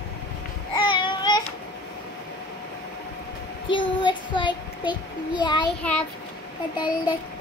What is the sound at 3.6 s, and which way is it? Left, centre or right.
A child's voice, centre.